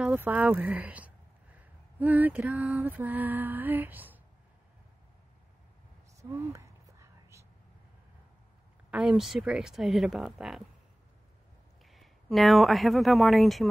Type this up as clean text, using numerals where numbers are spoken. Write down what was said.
All the flowers. Look at all the flowers. So many flowers. I am super excited about that. Now, I haven't been watering too